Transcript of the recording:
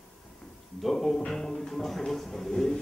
Доповнимо молитву нашу Господи.